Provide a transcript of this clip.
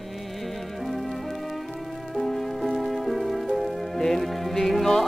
Den klinger.